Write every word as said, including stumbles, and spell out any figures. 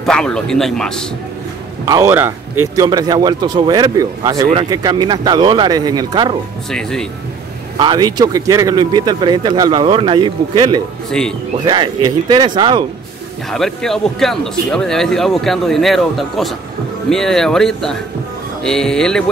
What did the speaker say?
Pablo y no hay más. Ahora, este hombre se ha vuelto soberbio. Aseguran Sí. que camina hasta dólares en el carro. Sí, sí. Ha dicho que quiere que lo invite el presidente de El Salvador, Nayib Bukele. Sí. O sea, es interesado. A ver qué va buscando. Si va, a ver si va buscando dinero o tal cosa. Mire, ahorita, eh, él le